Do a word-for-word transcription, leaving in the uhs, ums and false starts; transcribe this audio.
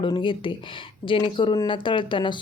घेते, जेणेकरून ना तळताना.